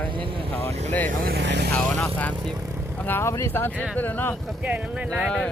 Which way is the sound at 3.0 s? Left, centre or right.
Left.